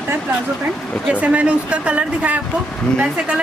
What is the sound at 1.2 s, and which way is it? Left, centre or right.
Speech, right.